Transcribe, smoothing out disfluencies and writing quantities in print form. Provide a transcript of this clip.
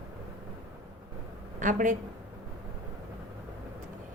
આપણે.